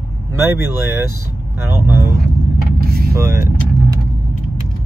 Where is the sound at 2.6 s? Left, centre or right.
Right.